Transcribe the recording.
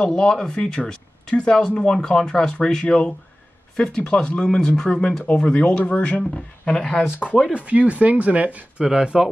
A lot of features. 2000 to 1 contrast ratio, 50 plus lumens improvement over the older version, and it has quite a few things in it that I thought